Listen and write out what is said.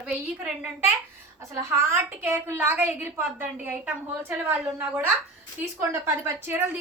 1000కి 2 అంటే అసలు hot cake లాగా ఎగిరిపోద్దండి ఐటమ్. హోల్సేల్ వాళ్ళు ఉన్నా కూడా తీసుకోండి, 10 10 చీరలు.